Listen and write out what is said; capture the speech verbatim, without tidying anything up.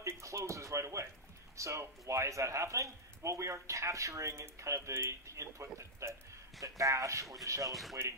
It closes right away. So why is that happening? Well, we aren't capturing kind of the, the input that, that, that Bash or the shell is waiting.